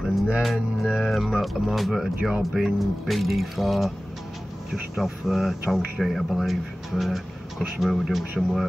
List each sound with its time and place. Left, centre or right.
0.0 s music: centre
0.4 s speech: centre
4.9 s speech: centre